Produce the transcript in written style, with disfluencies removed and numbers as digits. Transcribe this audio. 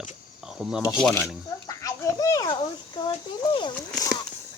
ผมเอามาคั่วหน่อยหนึ่ง ตายไปแล้วโกไปแล้ว